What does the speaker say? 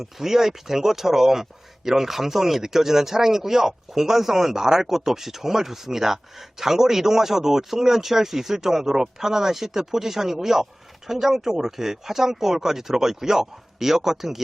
VIP 된 것처럼 이런 감성이 느껴지는 차량이고요. 공간성은 말할 것도 없이 정말 좋습니다. 장거리 이동하셔도 숙면 취할 수 있을 정도로 편안한 시트 포지션이고요. 천장 쪽으로 이렇게 화장거울까지 들어가 있고요. 리어 커튼.